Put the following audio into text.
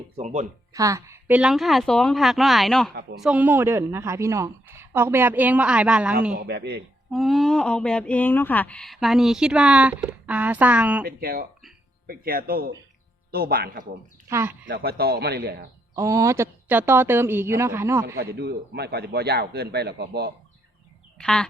ส่งบน ค่ะ เป็นหลังคาสองพักเนาะอ้ายเนาะ ครับผม ทรงโมเดิร์นนะคะ พี่น้อง ออกแบบเองมาอ้ายบ้านหลังนี้ ครับออกแบบเอง อ๋อออกแบบเองเนาะค่ะมานี้คิดว่าสร้าง เป็นแค่โต้บานครับผม ค่ะ แล้วค่อยต่อออกมาเรื่อยๆครับ อ๋อจะต่อเติมอีกอยู่เนาะค่ะเนาะ มันก็จะดูมันก็จะบ่ยาวเกินไปแล้วก็บ่ ค่ะ